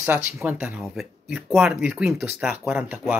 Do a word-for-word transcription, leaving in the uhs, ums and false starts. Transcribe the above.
Sta a cinquantanove, il, quar- il quinto sta a quarantaquattro.